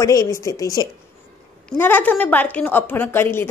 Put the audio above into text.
પડે એવી સ્થિતિ છે. નરાધમે બાળકીનું અપહરણ કરી લીધા.